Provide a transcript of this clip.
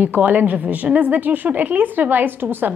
Recall and revision is that you should at least revise two subjects.